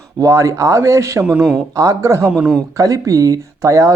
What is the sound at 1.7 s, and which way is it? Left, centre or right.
Speech, right.